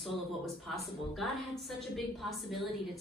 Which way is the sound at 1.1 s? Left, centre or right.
Centre.